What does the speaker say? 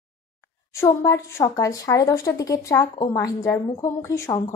সোমবার সকাল 10:30টার দিকে ট্রাক ও মাহিন্দ্রার মুখোমুখি সংঘর্ষ।